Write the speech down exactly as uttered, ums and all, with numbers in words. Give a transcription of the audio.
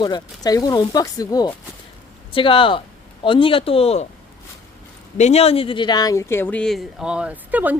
거를. 자, 이거는 one 박스고 제가 언니가 또 매니아 언니들이랑 이렇게 우리 어, 스텝 언니.